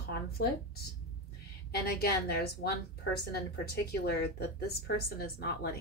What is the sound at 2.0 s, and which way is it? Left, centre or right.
A woman's voice, left.